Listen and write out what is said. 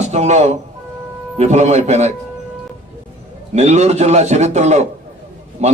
రాష్ట్రంలో విఫలమైపోయినాయి. నెల్లూరు జిల్లా చరిత్రలో.